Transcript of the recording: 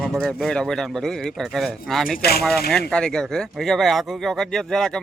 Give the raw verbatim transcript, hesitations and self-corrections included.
બધા દોયડા બોયડા ને બધું રિપેર કરે. આ નીચે અમારા મેન કારીગર છે વિજયભાઈ. આખું કયો કરી દો જરાક.